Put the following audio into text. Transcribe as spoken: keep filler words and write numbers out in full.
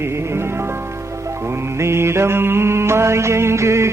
உன்னிடம் மயங்கு.